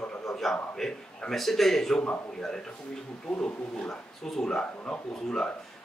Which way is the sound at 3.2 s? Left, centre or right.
Left.